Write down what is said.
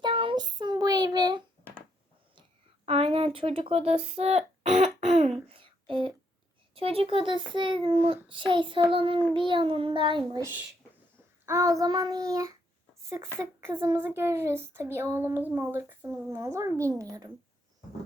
Almışsın bu evi. Aynen, çocuk odası. Çocuk odası şey salonun bir yanındaymış. Aa, o zaman iyi. Sık sık kızımızı görürüz. Tabii oğlumuz mu olur kızımız mı olur bilmiyorum.